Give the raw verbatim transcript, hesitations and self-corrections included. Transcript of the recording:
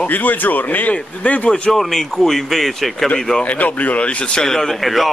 I due giorni. Nei due giorni in cui invece, capito? È d'obbligo la ricezione del pubblico. È.